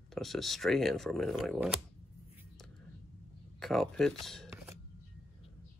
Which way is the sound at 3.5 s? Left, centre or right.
Centre.